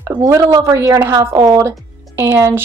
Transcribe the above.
A little over a year and a half old, and